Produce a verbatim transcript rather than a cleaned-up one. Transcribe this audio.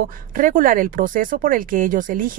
Regular el proceso por el que ellos eligen.